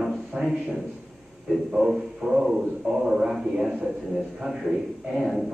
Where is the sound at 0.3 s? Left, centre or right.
Centre.